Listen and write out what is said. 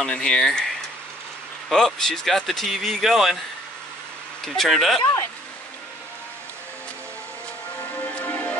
In here. Oh, she's got the TV going. Can you turn it up? Going.